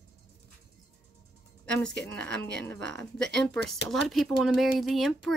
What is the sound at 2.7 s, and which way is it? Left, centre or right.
Speech, right.